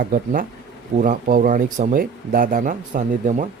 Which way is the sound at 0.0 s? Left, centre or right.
Right.